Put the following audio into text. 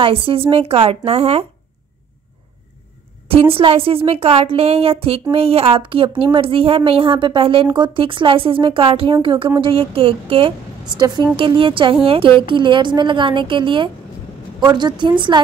Slices में काटना है। थिन स्लाइसेस में काट लें या थिक में, ये आपकी अपनी मर्ज़ी है। मैं यहाँ पे पहले इनको थिक स्लाइसेस में काट रही हूँ क्योंकि मुझे ये केक के स्टफिंग के लिए चाहिए, केक की लेयर्स में लगाने के लिए। और जो थिन स्लाइस